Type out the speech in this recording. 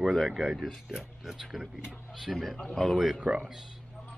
Where that guy just stepped, that's going to be cement all the way across.